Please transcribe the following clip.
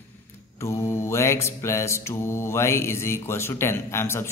2x plus 2y is equals to 10. I am